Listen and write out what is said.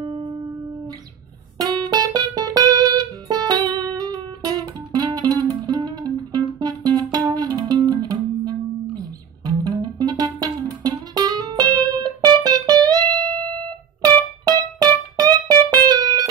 (no speech)